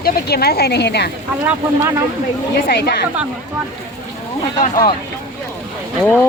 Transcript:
เจ้าไปเก็บมาใส่ในเห็ดน่ะ อันรับคนมานำ อยู่ใส่จ้ะ บ้านหัวต้น โอ้ยตอนออก โอ้